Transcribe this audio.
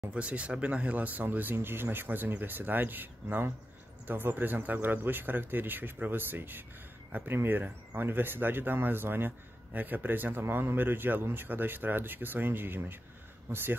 Vocês sabem na relação dos indígenas com as universidades? Não? Então vou apresentar agora duas características para vocês. A primeira, a Universidade da Amazônia é a que apresenta o maior número de alunos cadastrados que são indígenas, com cerca